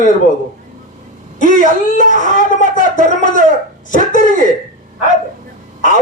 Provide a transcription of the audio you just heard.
ಇರ್ಬೋದು. ಈ ಎಲ್ಲ ಹಾಲು ಮತ ಧರ್ಮದ ಸಿದ್ಧರಿಗೆ. ಹೌದು.